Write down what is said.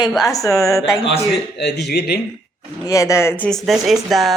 Gave us, thank you. Did you eat drink? Yeah, this is the